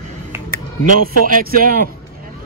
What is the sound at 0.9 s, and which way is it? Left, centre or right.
Speech, right.